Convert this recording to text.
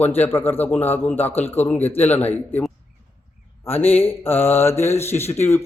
कोणत्याही प्रकारचा गुन्हा अजून दाखल करून घेतलेला नाही ते. आणि जे CCTV.